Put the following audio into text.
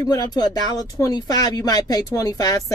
Went up to $1.25, you might pay 25 cents.